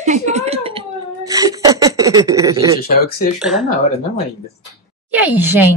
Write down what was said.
A gente achava que você ia chorar na hora, não ainda. E aí, gente?